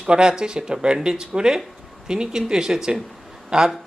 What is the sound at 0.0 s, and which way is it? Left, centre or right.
Speech, right.